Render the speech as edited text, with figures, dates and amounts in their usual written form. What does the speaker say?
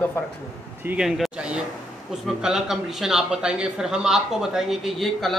फर्क नहीं। ठीक है अंकल। चाहिए उसमें कलर कॉम्बिनेशन आप बताएंगे, फिर हम आपको बताएंगे कि ये कलर।